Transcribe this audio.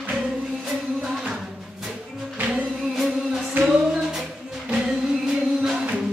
Melody in my heart, making a melody in my soul, I'm making a melody in my.